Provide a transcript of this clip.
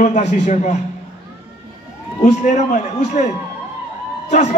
तासी शेर्पा। उसले र मैले, उसले चस्मा।